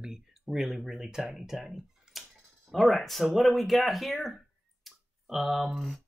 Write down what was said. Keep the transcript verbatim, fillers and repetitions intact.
Be really, really tiny, tiny. All right, so what do we got here? Um,